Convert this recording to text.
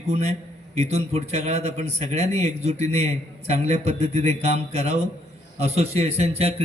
नये. इथून पुढच्या काळात आपण सगळ्यांनी एकजुटीने चांगल्या पद्धतीने काम करावं. असोसिएशनच्या.